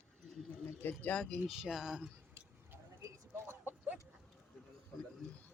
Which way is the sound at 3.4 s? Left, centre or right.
Right.